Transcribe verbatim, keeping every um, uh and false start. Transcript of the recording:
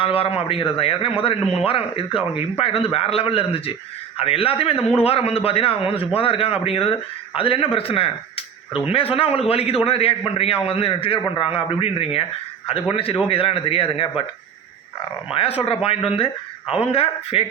நாலு வாரம் அப்படிங்கிறது தான். ஏற்கனவே முதல் ரெண்டு மூணு வாரம் இருக்குது, அவங்க இம்பாக்ட் வந்து வேறு லெவலில் இருந்துச்சு. அது எல்லாத்தையுமே இந்த மூணு வாரம் வந்து பார்த்தீங்கன்னா அவங்க வந்து சும்மா தான் இருக்காங்க அப்படிங்கிறது அதில் என்ன பிரச்சனை? அது உண்மையாக சொன்னால் அவங்களுக்கு வலிக்குது, உடனே ரியாக்ட் பண்ணுறீங்க, அவங்க வந்து ட்ரிகர் பண்ணுறாங்க அப்படி இப்படின்றீங்க. அதுக்கு உடனே சரி ஓகே இதெல்லாம் எனக்கு தெரியாதுங்க. பட் மாயா சொல்கிற பாயிண்ட் வந்து அவங்க ஃபேக்.